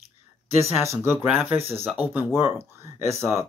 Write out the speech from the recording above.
This has some good graphics. It's an open world. It's a